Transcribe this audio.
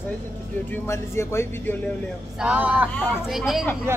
Saizi tujue tuimalizie kwa hii video leo leo. Sawa. Twendeni.